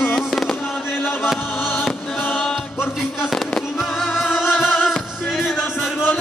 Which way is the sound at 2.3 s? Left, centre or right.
Centre.